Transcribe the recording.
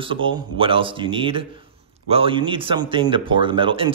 What else do you need? Well, you need something to pour the metal into.